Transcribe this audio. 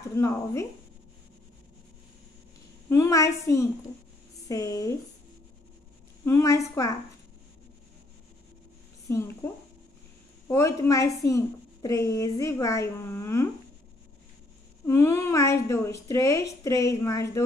9. 1 mais 5, 6. 1 mais 4, 5. 8 mais 5, 13, vai 1. 1 mais 2, 3. 3 mais 2,